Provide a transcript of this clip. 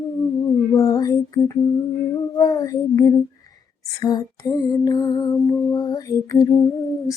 Waheguru Waheguru, Satnam Waheguru.